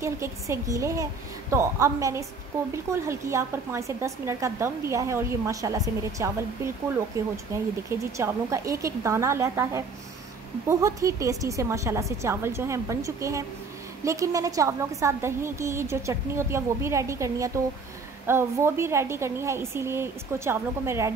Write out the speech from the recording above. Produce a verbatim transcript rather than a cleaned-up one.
हल्के से गीले हैं। तो अब मैंने इसको बिल्कुल हल्की आग पर पाँच से दस मिनट का दम दिया है और ये माशाल्लाह से मेरे चावल बिल्कुल ओके हो चुके हैं। ये देखिए जी, चावलों का एक एक दाना लेता है, बहुत ही टेस्टी से माशाल्लाह से चावल जो हैं बन चुके हैं। लेकिन मैंने चावलों के साथ दही की जो चटनी होती है वो भी रेडी करनी है, तो वो भी रेडी करनी है, इसीलिए इसको चावलों को मैं रेडी।